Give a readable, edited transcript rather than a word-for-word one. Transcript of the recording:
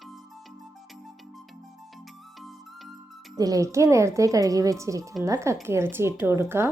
ഇതിലേക്ക് നേരത്തെ കഴുകി വെച്ചിരിക്കുന്ന കക്കയിറച്ചി ഇട്ട് കൊടുക്കാം.